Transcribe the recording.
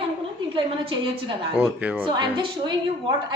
అనుకున్నాను, దీంట్లో ఏమైనా చేయొచ్చు కదా. So I'm just showing you what.